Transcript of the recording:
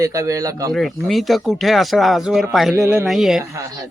एका वेळेला काम ग्रेट. मी तर कुठे असं आजवर पाहिलेलं नाहीये. हा.